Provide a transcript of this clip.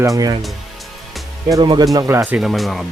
Lang yan. Pero magandang klase naman mga.